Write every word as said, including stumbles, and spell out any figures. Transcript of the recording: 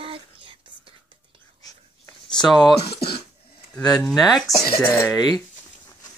So the next day,